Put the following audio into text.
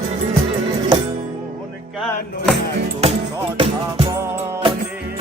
মোহন কেন এত কথা বলে?